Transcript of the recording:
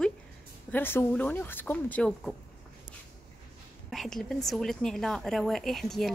غير سولوني واختكم تجاوبكم. واحد البنت سولتني على روائح ديال.